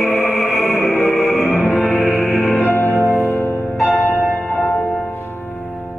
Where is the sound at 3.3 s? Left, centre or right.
Left.